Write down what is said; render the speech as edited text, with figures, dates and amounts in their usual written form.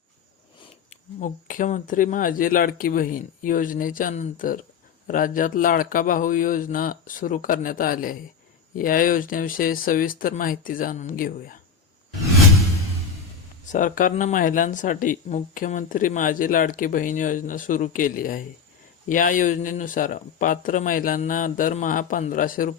मुख्यमंत्री माझी लाडकी बहीण योजनेच्या नंतर राज्यात लाडका भाऊ योजना सुरू करण्यात आली आहे. या योजनेविषयी सविस्तर माहिती जाणून घेऊया. सरकारनं महिलांसाठी मुख्यमंत्री माझी लाडकी बहीण योजना सुरू केली आहे. या योजनेनुसार पात्र महिलांना दरमहा 1500.